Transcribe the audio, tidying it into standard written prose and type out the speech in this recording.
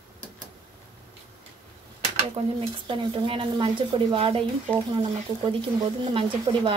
இதை கொஞ்சம் மிக்ஸ் பண்ணி விட்ருங்க. ஏன்னா அந்த மஞ்சள் பொடி வாடையும் போகணும். நமக்கு கொதிக்கும் போது இந்த மஞ்சள் பொடி.